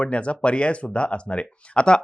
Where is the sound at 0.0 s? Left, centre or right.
Left.